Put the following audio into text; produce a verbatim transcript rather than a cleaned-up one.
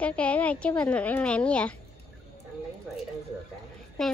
Cái cái này chứ mình đang làm gì vậy? Đang đánh vẩy, đang rửa cá.